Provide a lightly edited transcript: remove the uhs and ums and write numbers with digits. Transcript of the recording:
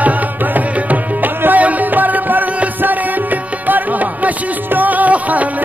पैगंबर पर सरे मिंबर नशिस्तो।